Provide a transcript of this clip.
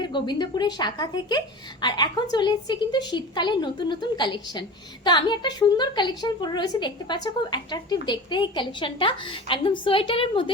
গোবিন্দপুরের শাখা থেকে। আর এখন চলে এসেছে কিন্তু শীতকালে নতুন নতুন কালেকশন। তো আমি একটা সুন্দর কালেকশন পরে রয়েছে, দেখতে পাচ্ছ খুব অ্যাট্রাকটিভ দেখতে এই কালেকশনটা, একদম সোয়েটারের মধ্যে।